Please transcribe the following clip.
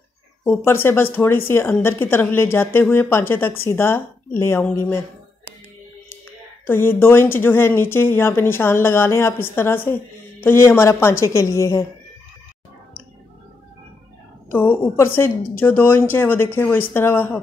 ऊपर से बस थोड़ी सी अंदर की तरफ ले जाते हुए पांचे तक सीधा ले आऊँगी मैं। तो ये 2 इंच जो है नीचे यहाँ पे निशान लगा लें आप इस तरह से। तो ये हमारा पांचे के लिए है। तो ऊपर से जो 2 इंच है वो देखें वो इस तरह।